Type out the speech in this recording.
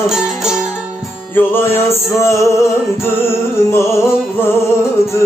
Yola yaslandım ağladım.